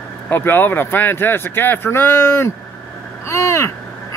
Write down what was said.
Hope y'all having a fantastic afternoon.